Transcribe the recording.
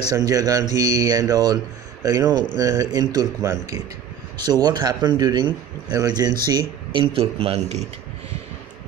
Sanjay Gandhi and all, in Turkman Gate. So what happened during emergency in Turkman Gate?